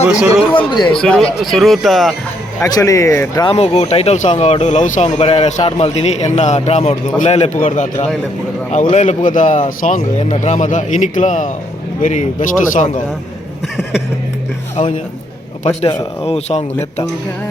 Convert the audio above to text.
ಸುರು ಸುರು ಸುರೂತ actually ಡ್ರಾಮಗು title song ಅವಡು love song ಬರೆಯ ಸ್ಟಾರ್ಟ್ ಮಾಡ್ತೀನಿ ಎನ್ನ ಡ್ರಾಮಾ ಹೊಡ್ದು ಉಲೈ ಲೆಪ್ಪುಗಡ್ದ ಹತ್ರ. ಆ ಉಲೈ ಲೆಪ್ಪುಗದ ಸಾಂಗ್ ಎನ್ನ ಡ್ರಾಮಾದ ಇನಿಕ್ಲ very best song. ಅವನ ಪದ್ಯ ಅವು ಸಾಂಗ್ ನೆತ್ತ.